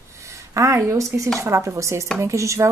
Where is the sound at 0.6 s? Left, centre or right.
Right.